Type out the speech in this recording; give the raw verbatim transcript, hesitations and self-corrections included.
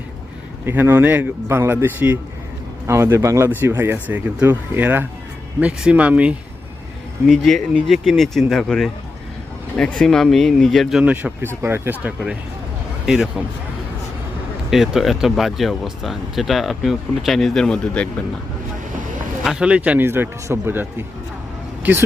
এখানে অনেক বাংলাদেশি, আমাদের বাংলাদেশি ভাই আছে, কিন্তু এরা ম্যাক্সিমামই নিজে নিজেকে নিয়ে চিন্তা করে, ম্যাক্সিমামই নিজের জন্য সব কিছু করার চেষ্টা করে। এইরকম এত এত বাজে অবস্থা, যেটা আপনি কোনো চাইনিজদের মধ্যে দেখবেন না। আসলেই চাইনিজরা একটা সভ্য জাতি। কিছু।